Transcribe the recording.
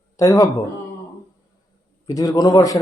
তাই তো ভাববো। পৃথিবীর কোনো ভরসা।